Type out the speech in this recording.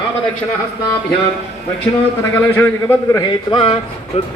దక్షిణహస్తాభ్యాం దక్షిణోత్తరకలశ జగవద్గృహీత్వా.